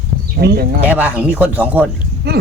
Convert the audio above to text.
มี แต่ว่าหังมีคนสองคน